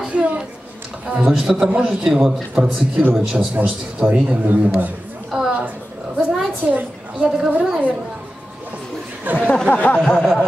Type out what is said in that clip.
Вы что-то можете вот процитировать сейчас, может, стихотворение любимое? Вы знаете, я договорю, наверное.